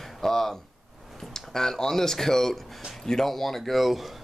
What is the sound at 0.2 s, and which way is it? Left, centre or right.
Speech, centre.